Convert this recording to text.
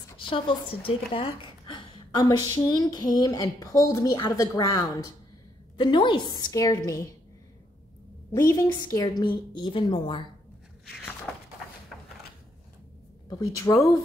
Shovels to dig back. A machine came and pulled me out of the ground. The noise scared me. Leaving scared me even more. But we drove.